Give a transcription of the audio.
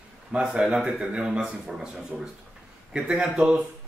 Más adelante tendremos más información sobre esto. Que tengan todos